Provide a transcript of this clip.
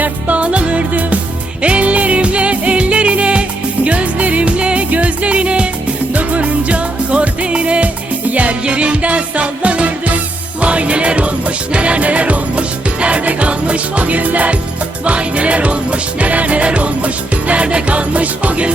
Dert bağlanırdı. Ellerimle ellerine, gözlerimle gözlerine, dokununca korteğine yer yerinden sallanırdı. Vay neler olmuş, neler neler olmuş, nerede kalmış o günler? Vay neler olmuş, neler neler olmuş, nerede kalmış o günler?